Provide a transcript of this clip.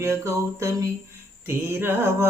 Gautami తీరవ.